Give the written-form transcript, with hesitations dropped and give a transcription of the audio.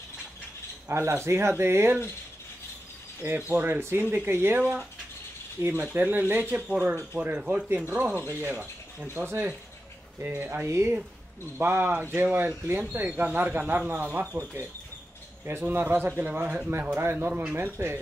A las hijas de él por el Cindy que lleva y meterle leche por el Holstein rojo que lleva. Entonces ahí lleva el cliente ganar, ganar nada más, porque es una raza que le va a mejorar enormemente.